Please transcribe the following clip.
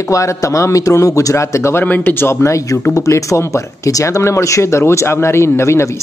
એકવાર તમામ મિત્રોનું ગુજરાત ગવર્મેન્ટ જોબના યુટ્યુબ પ્લેટફોર્મ પર, કે જ્યાં તમને મળશે દરરોજ આવનારી નવી નવી.